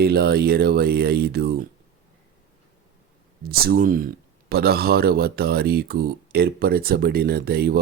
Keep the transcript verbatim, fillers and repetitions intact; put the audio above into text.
వేల ఇరవై ఐదు జూన్ పదహారవ తారీఖు ఏర్పరచబడిన దైవ.